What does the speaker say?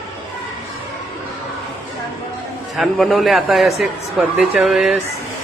छान बनवले. आता असे स्पर्धेच्या वेळेस.